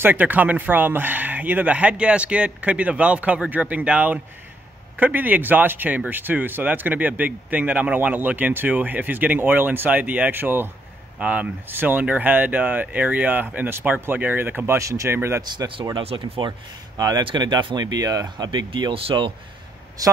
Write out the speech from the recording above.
Looks like they're coming from either the head gasket, could be the valve cover dripping down, could be the exhaust chambers too. So that's going to be a big thing that I'm going to want to look into. If he's getting oil inside the actual cylinder head area in the spark plug area, the combustion chamber, that's the word I was looking for. That's going to definitely be a big deal. So